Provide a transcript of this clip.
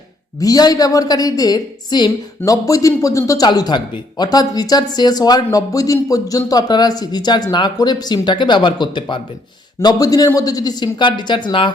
Vi ব্যবহারকারীদের সিম 90 দিন পর্যন্ত চালু থাকবে, অর্থাৎ রিচার্জ শেষ হওয়ার 90 দিন পর্যন্ত আপনারা রিচার্জ না করে সিমটাকে ব্যবহার করতে পারবেন। 90 দিনের মধ্যে যদি সিম কার্ড রিচার্জ না